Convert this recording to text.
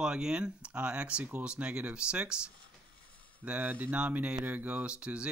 Plug in x equals negative 6. The denominator goes to